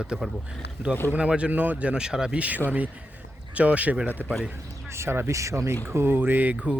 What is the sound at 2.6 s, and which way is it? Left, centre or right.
Speech, right.